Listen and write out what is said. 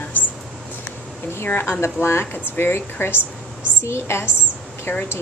And here on the black, it's very crisp, CS Caradino.